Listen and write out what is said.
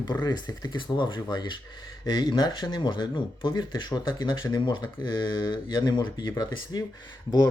Борис, як такі слова вживаєш? Інакше не можна. Ну, повірте, що так інакше не можна, я не можу підібрати слів, бо.